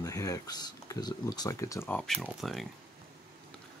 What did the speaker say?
The hex, because it looks like it's an optional thing.